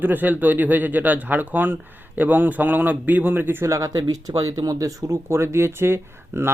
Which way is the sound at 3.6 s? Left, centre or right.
Right.